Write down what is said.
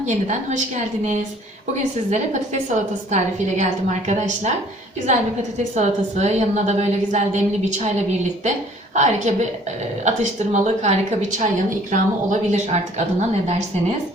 Yeniden hoş geldiniz. Bugün sizlere patates salatası tarifiyle geldim arkadaşlar. Güzel bir patates salatası, yanına da böyle güzel demli bir çayla birlikte harika bir atıştırmalık, harika bir çay yanı ikramı olabilir artık adına ne derseniz.